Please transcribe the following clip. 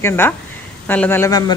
നല്ല നല്ല മെമ്മറി.